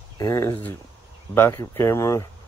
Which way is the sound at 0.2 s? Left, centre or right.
Centre.